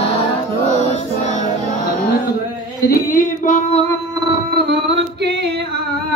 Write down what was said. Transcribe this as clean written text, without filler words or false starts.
हम गरीबों के।